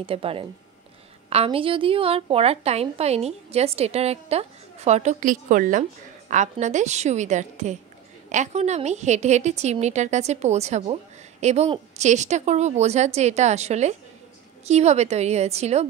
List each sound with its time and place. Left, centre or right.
0.0 s a woman's voice: right